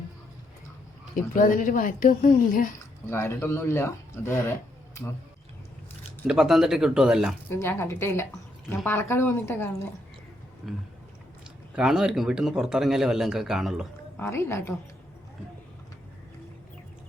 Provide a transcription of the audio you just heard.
ഇപ്പോഴും അതിനൊരു മാറ്റമൊന്നുമില്ല. കാര്യമായിട്ടൊന്നുമില്ല, അത് വേറെ. എന്റെ പത്തനംതിട്ട കിട്ടുമോ അതെല്ലാം? ഇത് ഞാൻ കണ്ടിട്ടേ ഇല്ല. ഞാൻ പാലക്കാട് വന്നിട്ടാ കാണുന്നത്. കാണുമായിരിക്കും, വീട്ടിൽ നിന്ന് പുറത്തിറങ്ങിയാലേ വല്ലതും ഒക്കെ കാണുള്ളൂ. അറിയില്ല കേട്ടോ.